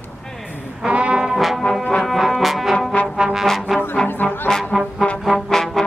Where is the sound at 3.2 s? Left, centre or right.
Centre.